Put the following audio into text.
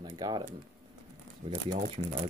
I got him. So we got the alternate art.